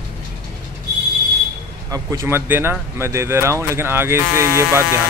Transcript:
अब कुछ मत देना, मैं दे दे रहा हूँ, लेकिन आगे से ये बात ध्यान।